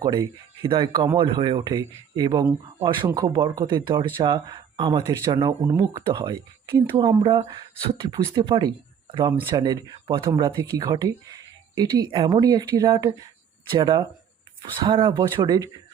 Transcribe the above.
করে, হৃদয় কমল হয়ে ওঠে এবং অসংখ্য বরকতের দরজা আমাদের জন্য উন্মুক্ত হয়। কিন্তু আমরা সত্যি বুঝতে পারি রমজানের প্রথম রাতে কী ঘটে? এটি এমনই একটি রাত যারা সারা বছরের।